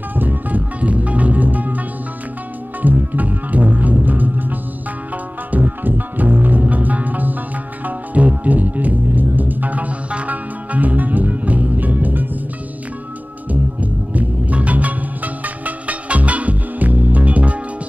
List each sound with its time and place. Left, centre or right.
0.1 s music: right
2.8 s music: right
13.5 s music: right